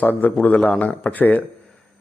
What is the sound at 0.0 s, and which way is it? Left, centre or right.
Speech, left.